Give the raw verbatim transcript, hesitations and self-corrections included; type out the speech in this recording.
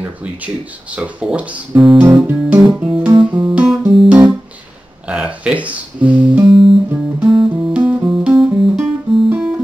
Interval you choose. So fourths, uh, fifths,